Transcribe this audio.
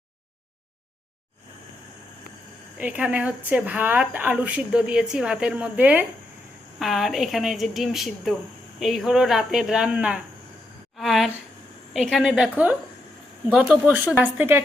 এখানে হচ্ছে ভাত, আলু সিদ্ধ দিয়েছি ভাতের মধ্যে, আর এখানে যে ডিম সিদ্ধ। এই হলো রাতের রান্না। আর এখানে দেখো গত পরশু গাছ থেকে।